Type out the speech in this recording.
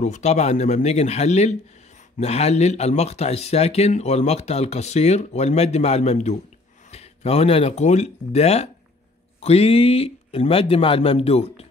طبعا لما بنيجي نحلل المقطع الساكن والمقطع القصير والمد مع الممدود. فهنا نقول ده قي، المد مع الممدود.